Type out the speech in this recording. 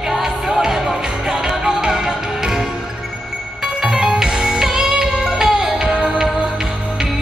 それもただもの。